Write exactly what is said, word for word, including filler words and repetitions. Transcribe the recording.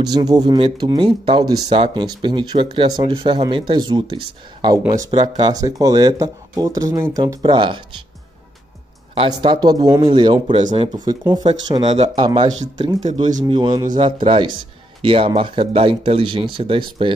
O desenvolvimento mental dos sapiens permitiu a criação de ferramentas úteis, algumas para caça e coleta, outras, no entanto, para a arte. A estátua do Homem-Leão, por exemplo, foi confeccionada há mais de trinta e dois mil anos atrás e é a marca da inteligência da espécie.